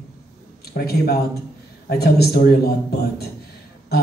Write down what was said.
When I came out, I tell this story a lot, but